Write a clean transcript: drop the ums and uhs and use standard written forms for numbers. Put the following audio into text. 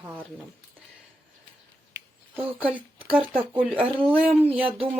Гарно. Карта Арлем, я думаю.